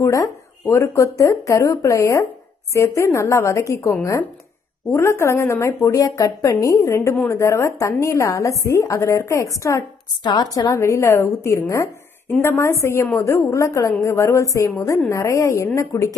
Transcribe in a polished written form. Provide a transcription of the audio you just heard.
கூட ஒரு கொத்து கருவேப்பிலைய சேர்த்து நல்லா வதக்கிக்கோங்க. உருளைக்கிழங்கு இந்த மாதிரி பொடியாக கட் பண்ணி 2-3 தடவை தண்ணியில் அலசி அதில் இருக்க எக்ஸ்ட்ரா ஸ்டார்ச் எல்லாம் வெளியில ஊற்றிருங்க. இந்த மாதிரி செய்யும் போது உருளைக்கிழங்கு வறுவல் செய்யும் போது நிறைய எண்ணெய் குடிக்க.